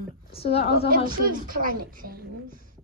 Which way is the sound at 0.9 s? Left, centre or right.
Right.